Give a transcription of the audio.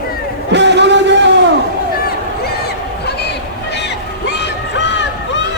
개론하세요!